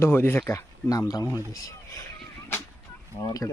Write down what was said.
তো হই দিস এক্কা, নাম টাম হই দিস।